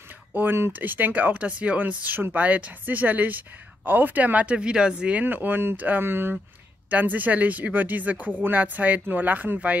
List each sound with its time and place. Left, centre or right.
0.3 s speech: right; by 5.2 s centre
5.2 s speech: right
6.9 s speech: right